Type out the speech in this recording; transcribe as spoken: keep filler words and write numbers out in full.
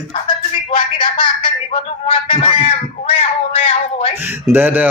আচ্ছা, তুমি গুৱাহাটীত আছা, একে জীৱটো মোৰ একেবাৰে ওলাই আহো ওলাই আহো হয়। দে দে।